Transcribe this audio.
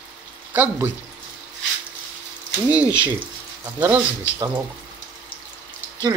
Как быть? Имеючи одноразовый станок.